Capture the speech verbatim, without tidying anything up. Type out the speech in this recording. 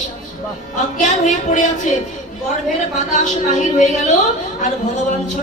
অজ্ঞান হয়ে পড়ে আছে, গর্ভের বাতাস বাহির হয়ে গেল, আর ভগবান।